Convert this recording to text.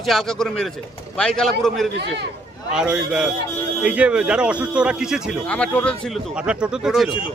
হালকা করে মেরেছে, বাইকওয়ালা পুরো মেরে দিয়েছে এসে। আর ওই এই যে যারা অসুস্থ ওরা কিসে ছিল? আমার টোটো ছিল তো। আপনার টোটোতে ছিল? ছিল।